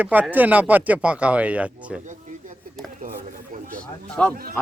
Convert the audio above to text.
পাচ্ছে না পাচ্ছে ফাঁকা হয়ে যাচ্ছে। সব।